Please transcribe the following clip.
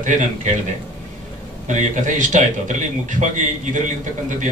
ಕಥೆ ನಾನು ಕೇಳಿದೆ, ನನಗೆ ಕಥೆ ಇಷ್ಟ ಆಯಿತು. ಅದರಲ್ಲಿ ಮುಖ್ಯವಾಗಿ ಇದರಲ್ಲಿರ್ತಕ್ಕಂಥದ್ದು.